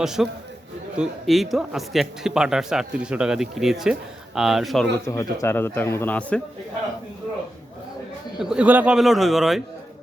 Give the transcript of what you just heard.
দর্শক, তো এই তো আজকে একটি পাট আসছে, 3800 টাকা দিয়ে কিনেছে, আর সর্বোচ্চ হয়তো 4000 টাকার মতন আছে। এগুলা কবে লোড হবে বড় ভাই?